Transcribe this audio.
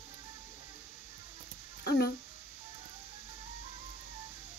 Oh no.